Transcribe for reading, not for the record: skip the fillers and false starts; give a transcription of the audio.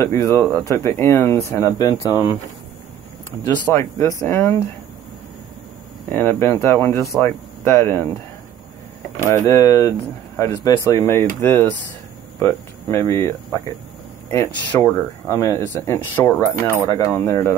I took the ends and I bent them just like this end, and I bent that one just like that end. What I did, I just basically made this, but maybe like an inch shorter. I mean, it's an inch short right now what I got on there that